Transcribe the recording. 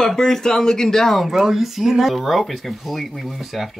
My first time looking down, bro. You seen that? The rope is completely loose after.